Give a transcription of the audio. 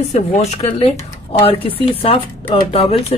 इसे वॉश कर लें और किसी साफ टॉवल से।